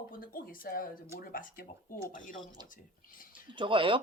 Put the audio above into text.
5분은 꼭 있어요. 이제 뭐를 맛있게 먹고 막 이러는 거지. 저거 에어.